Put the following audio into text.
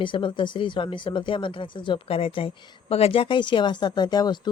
समर्थ, श्री स्वामी समर्थ या मंत्राचा जप करायचा आहे. बघा, ज्या काही सेवा असतात ना त्या वस्तू.